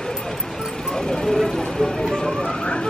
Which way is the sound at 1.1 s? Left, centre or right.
Centre.